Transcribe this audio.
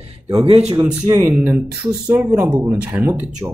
여기에 지금 쓰여 있는 to solve란 부분은 잘못됐죠.